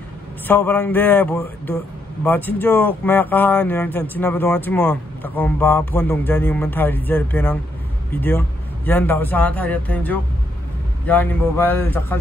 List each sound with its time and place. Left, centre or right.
0.5 s speech: centre